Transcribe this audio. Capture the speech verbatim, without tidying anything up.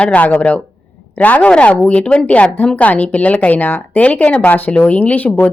రాఘవరావు. రాఘవరావు ఎటువంటి అర్థం కాని పిల్లలకైనా తేలికైన భాషలో ఇంగ్లీషు.